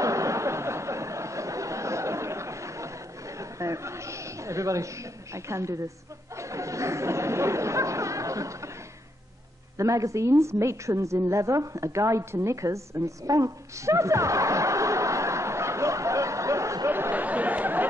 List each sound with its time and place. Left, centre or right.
0.0 s a sound: right
6.3 s chatter: right
9.8 s a woman's voice: right
17.1 s chatter: right